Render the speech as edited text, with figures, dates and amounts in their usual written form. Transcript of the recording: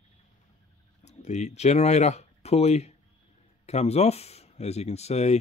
The generator pulley comes off, as you can see.